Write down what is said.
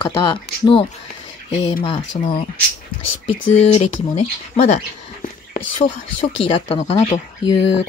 方の、まあ、その、執筆歴もね、まだ初期だったのかなという。